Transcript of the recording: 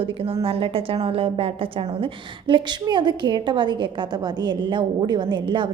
ചോദിക്കുന്നു, നല്ല ടച്ചാണോ അല്ല ബാഡ് ടച്ചാണോ എന്ന്. ലക്ഷ്മി അത് കേട്ട പാതി കേൾക്കാത്ത പാതി എല്ലാം ഓടി വന്ന് എല്ലാവരും.